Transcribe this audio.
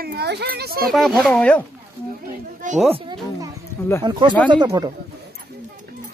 तपाईँ फोटो हो यो? हो। ल। अनि कसको छ त फोटो?